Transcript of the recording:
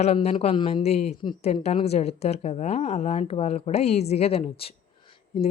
ఉందని కొంతమంది తినడానికి జడుతారు కదా, అలాంటి వాళ్ళు కూడా ఈజీగా తినొచ్చు.